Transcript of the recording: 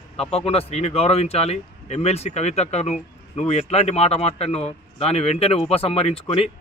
తప్పకుండా స్త్రీని గౌరవించాలి. ఎమ్మెల్సీ కవితక్కను నువ్వు ఎట్లాంటి మాట మాట్లాడినో దాన్ని వెంటనే ఉపసంహరించుకొని.